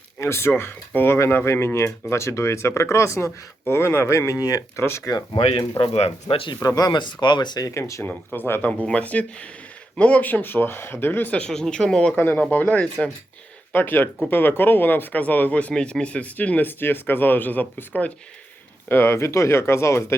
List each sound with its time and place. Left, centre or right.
0.2 s speech: left
4.4 s speech: left
4.8 s speech: left
5.8 s speech: left
6.6 s speech: left
7.7 s speech: left
8.0 s speech: left; by 12.1 s centre
12.1 s speech: left